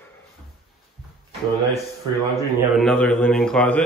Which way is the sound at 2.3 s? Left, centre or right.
Centre.